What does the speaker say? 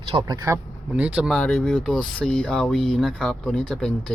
Shop นะครับ วันนี้จะมารีวิวตัว CRV นะครับ ตัวนี้จะเป็น